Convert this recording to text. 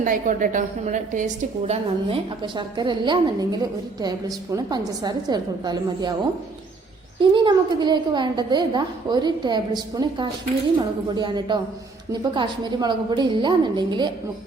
ഉണ്ടായിക്കോട്ടെ കേട്ടോ, നമ്മുടെ ടേസ്റ്റ് കൂടാൻ നന്ന്. അപ്പോൾ ശർക്കര ഇല്ല എന്നുണ്ടെങ്കിൽ 1 ടേബിൾ സ്പൂണ് പഞ്ചസാര ചേർത്ത് കൊടുത്താലും മതിയാവും. ഇനി നമുക്കിതിലേക്ക് വേണ്ടത് ഇതാ 1 ടേബിൾ സ്പൂണ് കാശ്മീരി മുളക് പൊടിയാണ് കേട്ടോ. ഇനിയിപ്പോൾ കാശ്മീരി മുളക് പൊടി ഇല്ല എന്നുണ്ടെങ്കിൽ